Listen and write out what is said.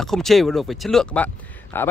Không chê vào được về chất lượng các bạn.